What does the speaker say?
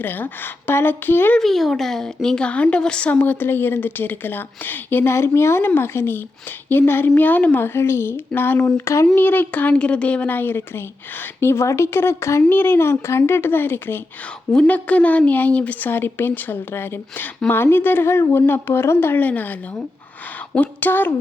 பல கேள்வியோட நீங்கள் ஆண்டவர் சமூகத்தில் இருந்துட்டு இருக்கலாம். என் அருமையான மகனே, என் அருமையான மகளே, நான் உன் கண்ணீரை காண்கிற தேவனாக இருக்கிறேன். நீ வடிக்கிற கண்ணீரை நான் கண்டுட்டு தான் இருக்கிறேன். உனக்கு நான் நியாயம் விசாரிப்பேன்னு சொல்கிறாரு. மனிதர்கள் உன்னை புறந்தள்ளினாலும் உற்றார்.